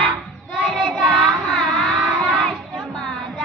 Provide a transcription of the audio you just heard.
गर्जा महाराष्ट्र माझा.